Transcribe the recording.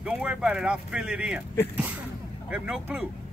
Don't worry about it, I'll fill it in. I have no clue.